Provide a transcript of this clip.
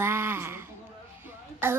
Wow.